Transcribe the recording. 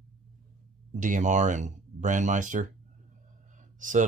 DMR and Brandmeister. Set